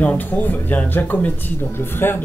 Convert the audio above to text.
On trouve, il y a un Giacometti, donc le frère